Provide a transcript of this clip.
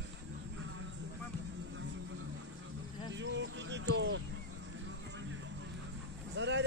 Uklidni to.